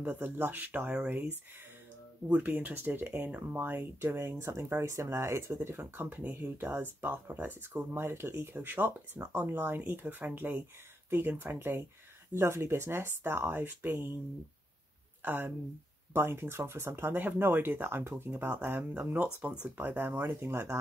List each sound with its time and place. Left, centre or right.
0.0 s speech: right
2.2 s speech: right
15.2 s speech: right